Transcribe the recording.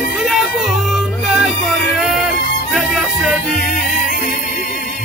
Estoy a punto de correr detrás de mí.